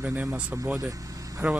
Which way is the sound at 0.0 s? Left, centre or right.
Right.